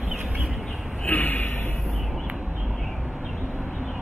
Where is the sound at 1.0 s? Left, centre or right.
Left.